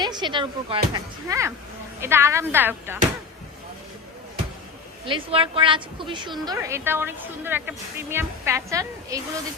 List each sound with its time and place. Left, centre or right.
0.0 s a woman's voice: centre
5.0 s a woman's voice: centre